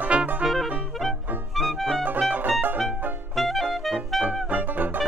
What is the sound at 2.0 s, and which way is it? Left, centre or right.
Music, right.